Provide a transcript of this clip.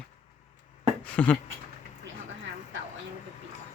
เดี๋ยวเขาก็หามเต่าเอายังไปปิด